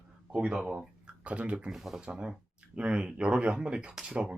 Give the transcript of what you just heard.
거기다가 가전제품도 받았잖아요. 이런 여러 개 한 번에 겹치다 보니까.